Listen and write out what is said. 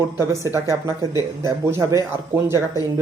করতে হবে সেটাকে আপনাকে বোঝাবে, আর কোন জায়গাটা।